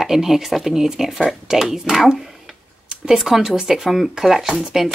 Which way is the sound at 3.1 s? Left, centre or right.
Centre.